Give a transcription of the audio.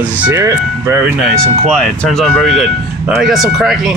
You hear it? Very nice and quiet. Turns on very good. All right, got some cracking.